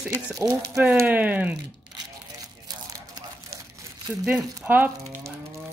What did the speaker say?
It's open. So it didn't pop.